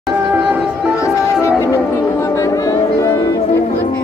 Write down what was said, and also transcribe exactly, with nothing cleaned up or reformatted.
Hadirkan tarian-tarian.